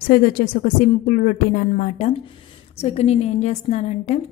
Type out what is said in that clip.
So ఇది వచ్చేసి ఒక సింపుల్ రొటీన్ అనమాట. సో ఇక్కడ నేను ఏం చేస్తున్నానంటే,